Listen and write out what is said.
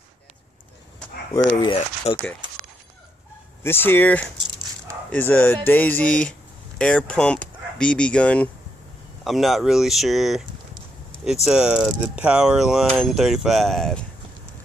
Where are we at? Okay. This here is a Daisy air pump BB gun. I'm not really sure. It's the Powerline 35.